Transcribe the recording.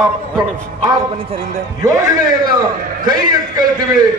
ಆ ಯೋಜನೆಯನ್ನ ಕೈಗೆತ್ತಿಕೊಳ್ತೀವಿ.